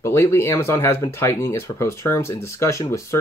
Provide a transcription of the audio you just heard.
But lately, Amazon has been tightening its proposed terms in discussion with